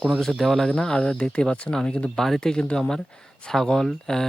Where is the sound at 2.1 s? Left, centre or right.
Centre.